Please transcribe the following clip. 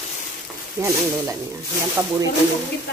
Yan ang lola niya. Yan paborito niya.